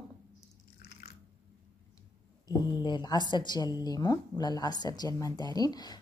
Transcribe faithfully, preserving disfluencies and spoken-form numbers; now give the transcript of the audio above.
العصير ديال الليمون ولا العصير ديال المندرين.